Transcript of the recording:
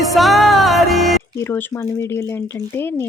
ఈరోజు మన వీడియోలో ఏంటంటే,